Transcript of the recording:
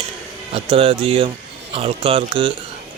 അത്രയധികം ആൾക്കാർക്ക്.